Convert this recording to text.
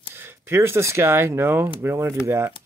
Pierce the Sky. No, we don't want to do that.